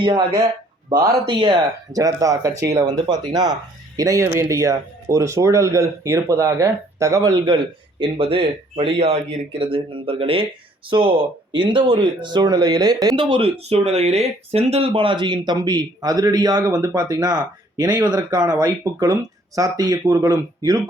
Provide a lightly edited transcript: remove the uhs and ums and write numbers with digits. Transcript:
பாரதிய ஜனதா கட்சியில வந்து பார்த்தீங்கன்னா இணைய வேண்டிய ஒரு சூழல்கள் இருப்பதாக தகவல்கள் என்பது வெளியாகி இருக்கிறது நண்பர்களே. ஸோ இந்த ஒரு சூழ்நிலையிலே செந்தில் பாலாஜியின் தம்பி அதிரடியாக வந்து பார்த்தீங்கன்னா இணைவதற்கான வாய்ப்புகளும் சாத்தியக்கூறுகளும் இருக்கும்.